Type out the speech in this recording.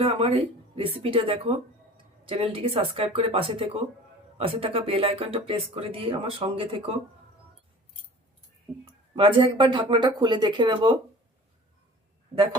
আমার এই রেসিপিটা দেখো, চ্যানেলটিকে সাবস্ক্রাইব করে পাশে থেকো, পাশে থাকা বেল আইকনটা প্রেস করে দিয়ে আমার সঙ্গে থেকো। মাঝে একবার ঢাকনাটা খুলে দেখে নেব। দেখো।